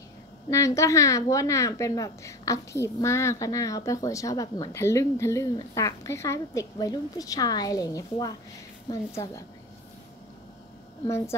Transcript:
นางก็ฮาเพราะว่านางเป็นแบบ active มากแล้วนางก็เป็นคนชอบแบบเหมือนทะลึ่งทะลึ่งนะตาคล้ายๆแบบเด็กวัยรุ่นผู้ชายอะไรอย่างเงี้ยเพราะว่า มันจะแบบ มันจะ